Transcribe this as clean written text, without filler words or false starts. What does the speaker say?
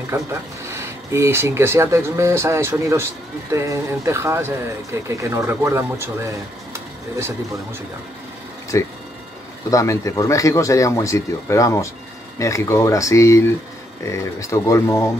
encanta. Y sin que sea Tex-Mex, hay sonidos en Texas que nos recuerdan mucho de ese tipo de música. Sí, totalmente. Pues México sería un buen sitio, pero vamos, México, Brasil, Estocolmo.